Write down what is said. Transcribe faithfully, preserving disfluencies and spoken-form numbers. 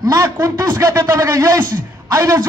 माघ उन्तिस गते तपाईँको यही अहिले।